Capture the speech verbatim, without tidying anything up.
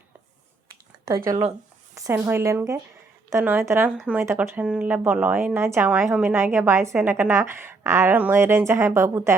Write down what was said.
ᱛᱚ ᱪᱚᱞᱚ ᱥᱮᱱ ᱦᱩᱭ ᱞᱮᱱ ᱜᱮ᱾ ᱛᱚ ᱱᱚᱜᱼᱚᱭ ᱛᱚᱨᱟ ᱢᱟᱹᱭ ᱛᱟᱠᱚ ᱴᱷᱮᱱ ᱞᱮ ᱵᱚᱞᱚᱭᱮᱱᱟ᱾ ᱡᱟᱶᱟᱭ ᱦᱚᱸ ᱢᱮᱱᱟᱭ ᱜᱮᱭᱟ, ᱵᱟᱭ ᱥᱮᱱ ᱟᱠᱟᱱᱟ᱾ ᱟᱨ ᱢᱟᱹᱭ ᱨᱮᱱ ᱡᱟᱦᱟᱸᱭ ᱵᱟᱹᱵᱩ ᱛᱟᱭ᱾